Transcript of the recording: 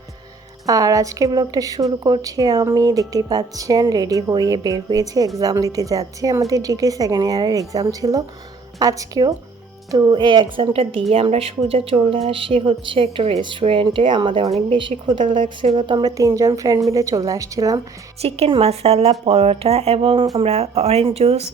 আর আজকে ব্লগটা শুরু করছি আমি, দেখতেই পাচ্ছেন রেডি হয়ে বের হয়েছি, এক্সাম দিতে যাচ্ছি। আমাদের ডিগ্রি সেকেন্ড ইয়ারের এক্সাম ছিল আজকেও। তো এই এক্সামটা দিয়ে আমরা সোজা চলে আসি হচ্ছে একটা রেস্টুরেন্টে। আমাদের অনেক বেশি ক্ষুধা লাগছিল, তো আমরা তিনজন ফ্রেন্ড মিলে চলে আসছিলাম। চিকেন মাসালা পরোটা এবং আমরা অরেঞ্জ জুস।